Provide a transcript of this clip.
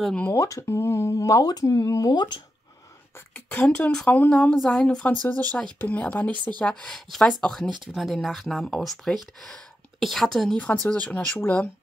Maud, Maud, Maud könnte ein Frauenname sein, ein französischer. Ich bin mir aber nicht sicher. Ich weiß auch nicht, wie man den Nachnamen ausspricht. Ich hatte nie Französisch in der Schule.